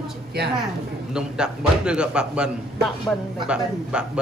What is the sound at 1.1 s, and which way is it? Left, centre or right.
A man's voice, centre.